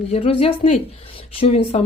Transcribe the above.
Роз'яснить, що він сам.